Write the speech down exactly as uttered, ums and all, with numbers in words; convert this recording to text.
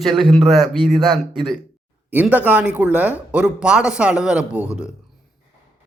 செல்லுகின்ற வீதி தான் இது. இந்த காணிக்குள்ள ஒரு பாடசாலை வர போகுது.